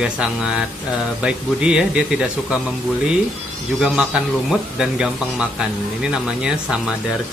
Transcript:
Sangat baik budi ya, dia tidak suka membuli, juga makan lumut dan gampang makan. Ini namanya Samadar